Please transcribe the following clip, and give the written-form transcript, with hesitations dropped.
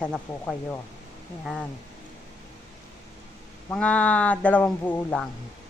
Na po kayo. Yan. Mga dalawang buo lang.